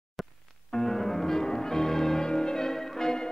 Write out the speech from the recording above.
(no speech)